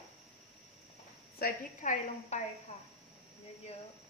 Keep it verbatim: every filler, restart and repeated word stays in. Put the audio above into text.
ใส่พริกไทยลงไปค่ะ เยอะๆ